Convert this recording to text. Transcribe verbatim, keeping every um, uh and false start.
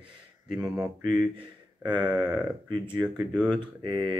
Des moments plus, euh, plus durs que d'autres. Et